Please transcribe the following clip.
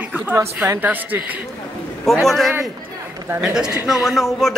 It was fantastic. Over दामी। Fantastic नभन्न, over.